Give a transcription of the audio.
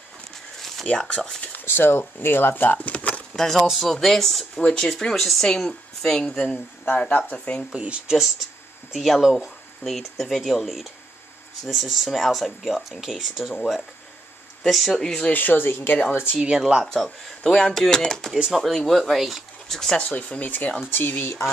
the ArcSoft. So you'll have that. There's also this, which is pretty much the same thing than that adapter thing, but it's just the yellow lead, the video lead. So this is something else I've got in case it doesn't work. This usually shows that you can get it on the TV and the laptop. The way I'm doing it, it's not really worked very successfully for me to get it on the TV.